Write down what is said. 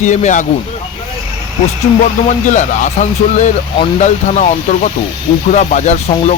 এটিএমে আগুন। পশ্চিম বর্ধমান জেলার আসানসোলের অন্ডাল থানা অন্তর্গত উখড়া বাজার সংলগ্ন।